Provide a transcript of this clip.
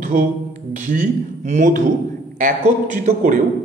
ঘি, মধু একত্রিত করেও।